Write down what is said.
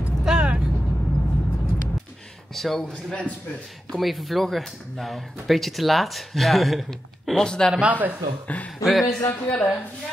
Daar. Zo. De wensput. Ik kom even vloggen. Nou. Beetje te laat. Ja. Moesten daar de maaltijd voor. Mensen, dankjewel hè.